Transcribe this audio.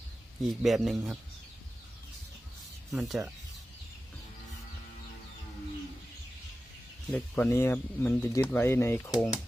อีกแบบหนึ่งครับ มันจะ เล็กกว่านี้ครับ มันจะยึดไว้ในโครง